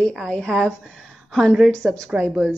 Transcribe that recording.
I have 100 subscribers.